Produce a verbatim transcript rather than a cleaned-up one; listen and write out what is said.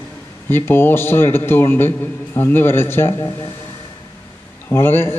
ഈ പോസ്റ്റർ എടുത്തുകൊണ്ട് അന്ന് വരച്ച വളരെ.